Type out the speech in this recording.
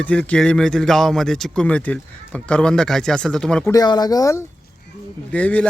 मिळतील, केळी मिळतील, गावामध्ये चिक्कू मिळतील, पण करवंद खायचे असेल तर तुम्हाला कुठे यावं लागेल? देवीला.